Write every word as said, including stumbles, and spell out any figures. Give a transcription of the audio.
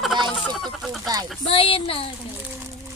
Guys, ito po guys. Bayan na guys.